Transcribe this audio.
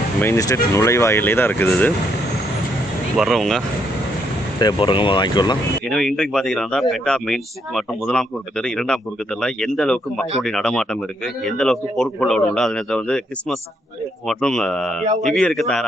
Main street நுழைவாயிலே தான் இருக்குது. இது வர்றவங்க தேவைப்படுறவங்க வாங்கிக்கொள்ளலாம். எனவே இன்றைக்கு பார்த்தீங்கன்னா பெட்டா மெயின் ஸ்ட்ரீட் மற்றும் முதலாம் குறுக்கு தெரு, இரண்டாம் குறுக்கு தெருல எந்த அளவுக்கு மக்களுடைய நடமாட்டம் இருக்கு, எந்த அளவுக்கு பொருட்கள் உள்ள அதே நேரத்தில் வந்து கிறிஸ்மஸ் மற்றும் நியூ இயருக்கு தயாராக.